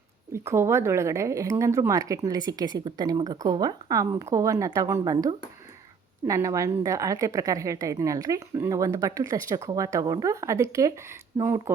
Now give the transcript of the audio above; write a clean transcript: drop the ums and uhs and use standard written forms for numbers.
ಈ ಖೋವಾದೊಳಗಡೆ ಹೆಂಗಂದ್ರೂ ಮಾರ್ಕೆಟ್ನಲ್ಲಿ ಸಿಕ್ಕೇ ಸಿಗುತ್ತೆ ನಿಮಗೆ ಖೋವಾ. ಆ ಖೋವಾನ ತಗೊಂಡು ಬಂದು, ನನ್ನ ಒಂದು ಅಳತೆ ಪ್ರಕಾರ ಹೇಳ್ತಾ ಇದ್ದೀನಲ್ರಿ, ಒಂದು ಬಟ್ಟಲದಷ್ಟು ಖೋವಾ ತೊಗೊಂಡು ಅದಕ್ಕೆ ನೋಡ್ಕೊಂಡು.